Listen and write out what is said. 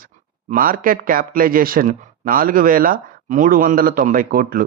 Market capitalisation 4,390 కోట్లు.